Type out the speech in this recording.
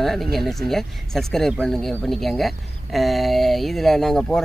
நீங்கள் என்ன செய்யுங்க, சப்ஸ்கிரைப் பண்ணிக்கோங்க. இதில் நாங்கள் போடுற.